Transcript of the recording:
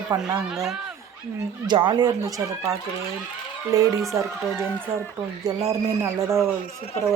பண்ணாங்க. ஜாலியாக இருந்துச்சு அதை பார்க்கவே. லேடிஸாக இருக்கட்டும், ஜென்ஸாக இருக்கட்டும், எல்லாருமே நல்லதாக சூப்பராக.